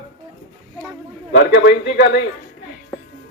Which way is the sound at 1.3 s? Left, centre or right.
Left.